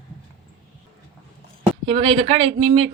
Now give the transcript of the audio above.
हे बघा, इथं कढईत मी मीठ.